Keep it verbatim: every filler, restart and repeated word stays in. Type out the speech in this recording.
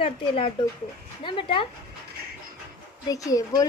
करती है लाडो को ना बेटा। देखिए बोल।